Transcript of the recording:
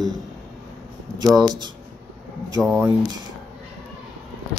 Just joined.